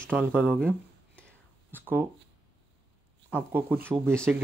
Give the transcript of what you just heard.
Install करोगे उसको आपको कुछ वो बेसिक।